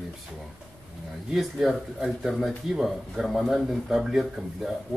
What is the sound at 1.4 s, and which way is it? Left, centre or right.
A man's voice, centre.